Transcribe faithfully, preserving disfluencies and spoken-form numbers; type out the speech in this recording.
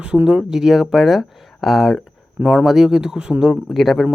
সুন্দর জিরিয়া পায়রা, আর নর্মাদিও কিন্তু খুব সুন্দর গেট আপের।